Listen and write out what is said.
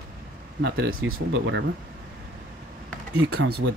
Not that it's useful, but whatever. He comes with